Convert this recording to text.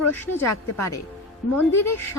প্রশ্ন জাগতে পারে, মন্দিরের।